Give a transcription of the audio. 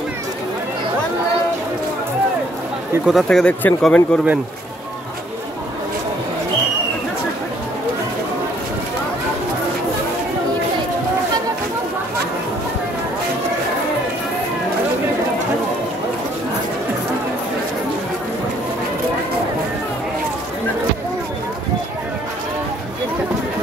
কি কোথা থেকে দেখছেন কমেন্ট করবেন।